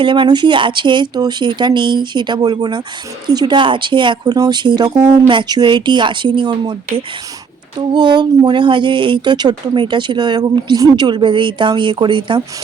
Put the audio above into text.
ছেলে মানুষই আছে, তো সেটা নেই সেটা বলবো না, কিছুটা আছে এখনও, সেই রকম ম্যাচুরিটি আসেনি ওর মধ্যে। তবুও মনে হয় যে এই তো ছোট্ট মেয়েটা ছিল, এরকম চুল বেঁধে দিতাম, ইয়ে করে দিতাম।